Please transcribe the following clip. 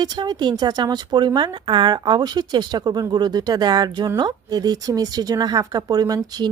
দিচ্ছি আমি 3 চা চামচ পরিমাণ, আর অবশ্যই চেষ্টা করবেন গুঁড়ো দুধটা দেওয়ার জন্য। দিয়ে দিচ্ছি মিষ্টির জন্য হাফ কাপ পরিমাণ চিনি।